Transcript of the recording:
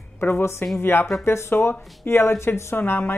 Para você enviar para a pessoa e ela te adicionar mais.